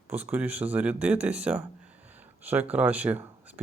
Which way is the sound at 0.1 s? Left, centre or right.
Centre.